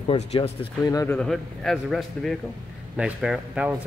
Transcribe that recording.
Of course, just as clean under the hood as the rest of the vehicle. Nice balance.